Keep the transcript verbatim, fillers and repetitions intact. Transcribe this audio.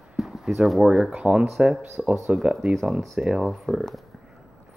These are Warrior Concepts. Also got these on sale for